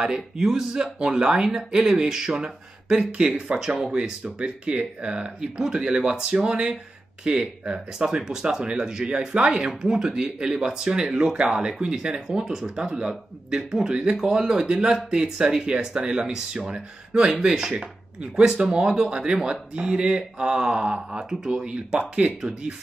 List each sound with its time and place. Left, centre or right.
0.0 s speech: centre
4.2 s speech: right
22.2 s speech: right